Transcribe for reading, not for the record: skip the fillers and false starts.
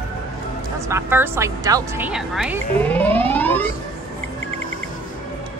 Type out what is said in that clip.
That was my first, like, dealt hand, right?